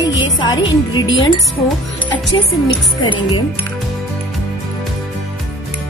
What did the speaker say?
ये सारे इंग्रेडिएंट्स को अच्छे से मिक्स करेंगे।